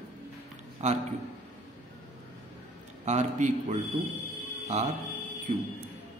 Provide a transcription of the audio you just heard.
RQ, RP equal to RQ.